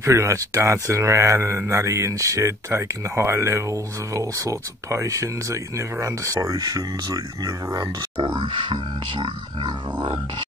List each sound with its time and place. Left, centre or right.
0.0 s speech: right
9.7 s grunt: right